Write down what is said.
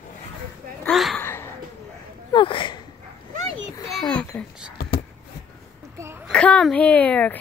Look. No, you didn't. What happens? Come here.